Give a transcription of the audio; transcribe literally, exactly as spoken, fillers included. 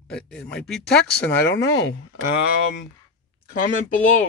It, it might be Texan. I don't know. Um, comment below.